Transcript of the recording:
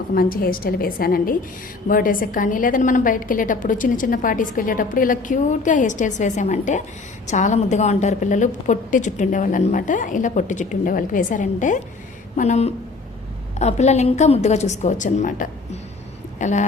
ఒక మంచి hair style వేశానండి. బర్త్డేస్కి కానీ లేదంటే మనం బయటకు వెళ్ళేటప్పుడు చిన్న చిన్న పార్టీస్కి వెళ్ళేటప్పుడు ఇలా క్యూట్గా హెయిర్ స్టైల్స్ వేసామంటే చాలా ముద్దుగా ఉంటారు పిల్లలు. పొట్టి జుట్టు ఉండేవాళ్ళు అనమాట. ఇలా పొట్టి జుట్టు ఉండే వాళ్ళకి వేశారంటే మనం పిల్లల్ని ఇంకా ముద్దుగా చూసుకోవచ్చు అనమాట. అలా.